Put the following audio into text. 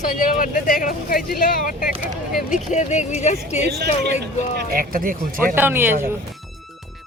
সঞ্জয়ের বার্থডেতে একরকম খাইছিল, আমারটা একরকম। হেভি খেয়ে দেখবি, জাস্ট টেস্টটা, মাই গড। একটা দিয়ে খুলছে। ওটাও নিয়ে আসবো।